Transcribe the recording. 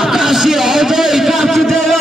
Kasi all the way back to the